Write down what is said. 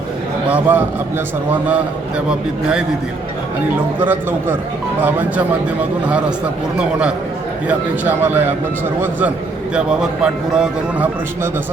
बाबा आपल्या सर्वांना त्या बाबतीत न्याय देतील आणि लवकरात लवकर बाबांच्या माध्यमातून हा रस्ता पूर्ण होणार ही अपेक्षा आम्हाला आहे. आपण सर्वच जण त्याबाबत पाठपुरावा करून हा प्रश्न जसा.